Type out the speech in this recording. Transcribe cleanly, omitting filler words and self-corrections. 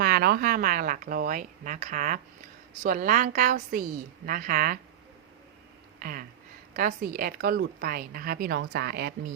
มาเนาะ5มาหลักร้อยนะคะ ส่วนล่าง 94 นะคะ 94 แอดก็หลุดไปนะคะ พี่น้องจ๋าแอดมี